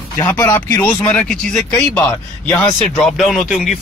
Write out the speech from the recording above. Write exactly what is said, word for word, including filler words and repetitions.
जहां पर आपकी रोजमर्रा की चीजें कई बार यहां से ड्रॉप डाउन होती होंगी।